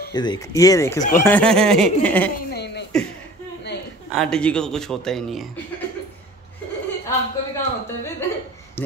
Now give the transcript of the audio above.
ये देख, ये देख इसको। नहीं, नहीं, नहीं, नहीं। आंटी जी को तो कुछ होता ही नहीं है। आपको भी कहाँ होता है फिर?